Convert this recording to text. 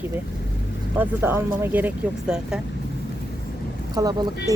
Gibi. Fazla da almama gerek yok zaten. Kalabalık değil.